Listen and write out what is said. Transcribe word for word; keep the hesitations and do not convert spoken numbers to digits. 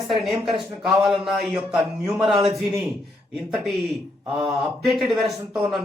సరే name correction కావాలన్నా ఈ యొక్క న్యూమరాలజీని ఇంతటి అప్డేటెడ్ వెర్షన్తో ఉన్న.